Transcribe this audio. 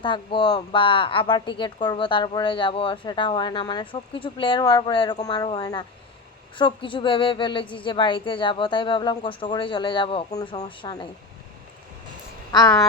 থাকবো বা আবার টিকিট করব তারপরে যাব, সেটা হয় না। মানে সব কিছু প্ল্যান হওয়ার পরে এরকম আর হয় না। সব কিছু ভেবে ফেলেছি যে বাড়িতে যাব, তাই ভাবলাম কষ্ট করে চলে যাব, কোনো সমস্যা নেই। আর।